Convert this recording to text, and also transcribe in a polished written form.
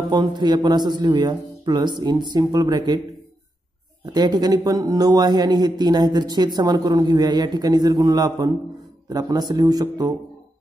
Upon three आपण असंच लिहूया, plus in simple bracket. आता या ठिकाणी पण 9 आहे आणि हे 3 आहे, तर छेद समान करून घेऊया. या ठिकाणी जर गुणला आपण तर आपण असं लिहू शकतो.